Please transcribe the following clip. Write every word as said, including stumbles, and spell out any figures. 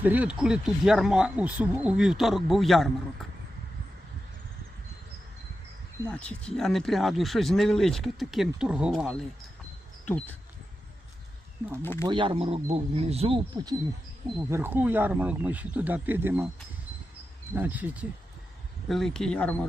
Період, коли тут ярма, у, суб- у вівторок був ярмарок. Значить, я не пригадую, щось невеличке таким торгували тут. Ну, бо, бо ярмарок був внизу, потім уверху ярмарок, ми ще туди підемо. Значить, великий ярмарок.